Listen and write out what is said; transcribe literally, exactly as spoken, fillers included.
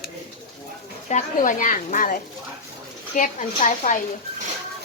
จักคือว่าย่างมาเลย เก็บอันสายไฟอยู่.